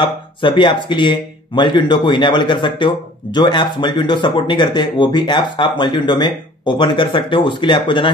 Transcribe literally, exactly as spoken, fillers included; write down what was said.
आप सभी ऐप्स के लिए मल्टी विंडो को इनेबल कर सकते हो। जो apps multi window support नहीं करते वो भी ऐप्स आप मल्टी विंडो में ओपन कर सकते हो। उसके लिए आपको जाना।